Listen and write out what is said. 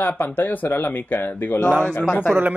La pantalla o será la mica? Digo, la No, es pantalla.